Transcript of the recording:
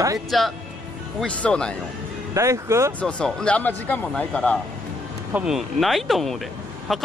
めっちゃ美味しそうなんよ。大福？そうそう。で、あんま時間もないから。多分ないと思うで。博